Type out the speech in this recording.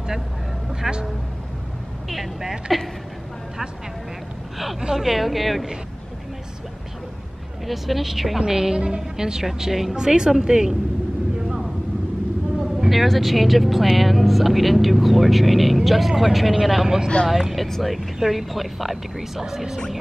Just touch and back, touch and back. Okay. Look at my sweat puddle. I just finished training and stretching. Say something. There was a change of plans. We didn't do core training, just core training, and I almost died. It's like 30.5 degrees Celsius in here.